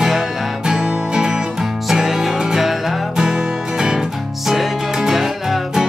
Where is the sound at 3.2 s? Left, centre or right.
Centre.